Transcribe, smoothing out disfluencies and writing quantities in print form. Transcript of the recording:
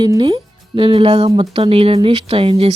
దీన్ని నేను ఇలాగ మొత్తం నీళ్ళని స్ట్రైన్ చేసి.